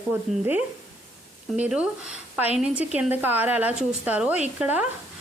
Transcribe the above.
పోతుంది. మీరు పైనుంచి కిందకి 6 ఎలా చూస్తారో ఇక్కడ.